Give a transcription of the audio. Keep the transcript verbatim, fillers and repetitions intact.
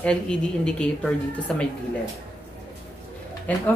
L E D indicator dito sa may gilid. And of